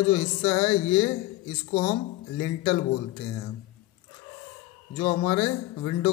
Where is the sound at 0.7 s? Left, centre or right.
Centre.